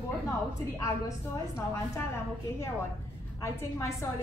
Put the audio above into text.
Go now to the agro stores now and tell them, okay, here what, I think my soil